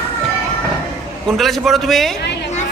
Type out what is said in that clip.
কোন ক্লাসে পড়ো তুমি?